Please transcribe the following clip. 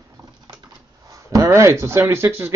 All right, so 76ers.